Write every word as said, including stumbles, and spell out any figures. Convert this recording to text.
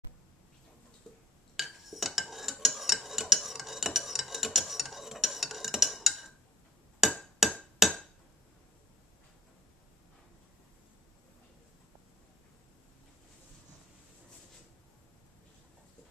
(no speech)